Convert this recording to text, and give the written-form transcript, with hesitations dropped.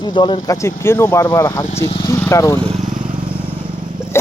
দলের কাছে কেন বারবার হারছে, কী কারণে?